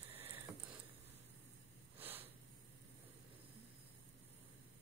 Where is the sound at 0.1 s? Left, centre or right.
Centre.